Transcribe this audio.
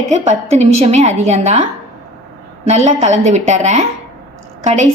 10 நிமிஷமே அதிகம்தான். நல்லா கலந்து விட்டுறேன். கடைசி.